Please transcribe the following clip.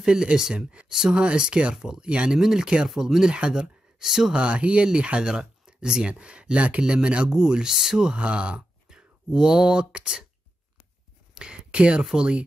الاسم. سهى is careful، يعني من ال careful؟ من الحذر؟ سهى هي اللي حذرة. زين، لكن لما أقول سهى walked carefully.